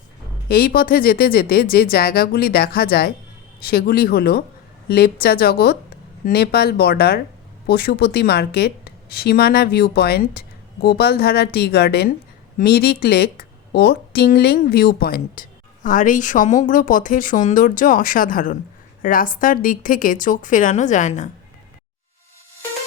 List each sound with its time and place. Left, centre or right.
0.4 s a woman's voice: left